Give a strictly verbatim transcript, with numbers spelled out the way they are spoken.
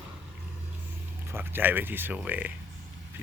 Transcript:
ฝากใจไว้ที่โซเว